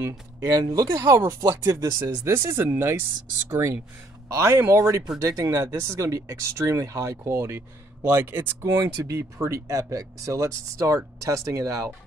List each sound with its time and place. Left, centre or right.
0.4 s speech: right